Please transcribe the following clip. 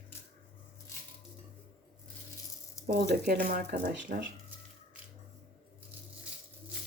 Bol dökelim arkadaşlar.